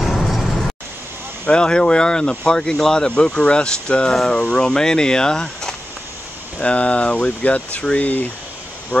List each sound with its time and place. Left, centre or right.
0.0 s vehicle: centre
1.4 s speech: centre
6.6 s speech: left